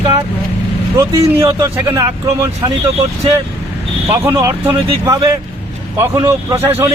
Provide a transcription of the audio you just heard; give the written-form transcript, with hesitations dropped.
প্রতিনিয়ত সেখানে আক্রমণ শানিত করছে, কখনো অর্থনৈতিকভাবে, কখনো প্রশাসনিক।